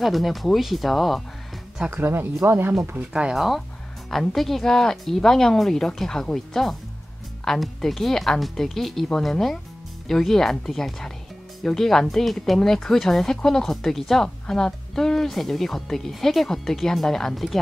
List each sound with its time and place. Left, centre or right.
0.0 s speech: centre
2.0 s speech: right
3.0 s speech: centre